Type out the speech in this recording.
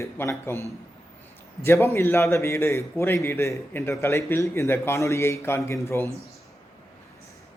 வணக்கம். ஜெபம் இல்லாத வீடு கூரை வீடு என்ற தலைப்பில் இந்த காணொளியை காண்கின்றோம்.